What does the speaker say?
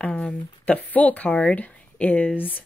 The Fool card is